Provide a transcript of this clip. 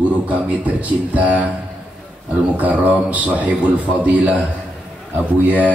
Guru kami tercinta Al-Mukarram Sahibul Fadilah Abuya.